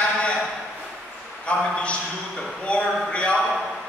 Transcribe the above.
Committee siluh de board riau.